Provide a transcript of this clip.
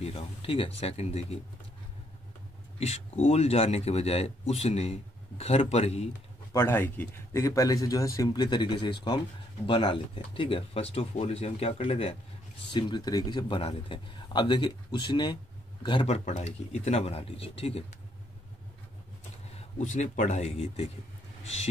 P रहा हूँ, ठीक है। सेकंड देखिए, स्कूल जाने के बजाय उसने घर पर ही पढ़ाई की। देखिए पहले से जो है सिंपली तरीके से इसको हम बना लेते हैं, ठीक है। First of all इसे हम क्या कर लेते हैं, सिंपली तरीके से बना लेते हैं। अब देखिए उसने घर पर पढ़ाई की, इतना बना लीजिए, ठीक है। उसने पढ़ाई की, देखिए।